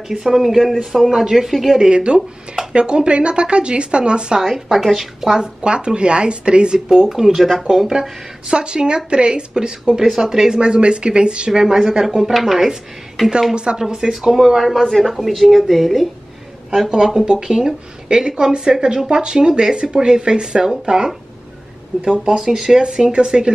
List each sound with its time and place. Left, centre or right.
0.2 s a woman's voice: centre
1.8 s speech: right
4.4 s speech: centre
5.4 s speech: right
7.1 s speech: centre
10.6 s a woman's voice: right; by 12.7 s centre
13.2 s a woman's voice: centre
13.7 s speech: centre
14.9 s a woman's voice: centre
15.1 s a woman's voice: centre
16.7 s speech: centre
22.0 s speech: right
22.3 s speech: centre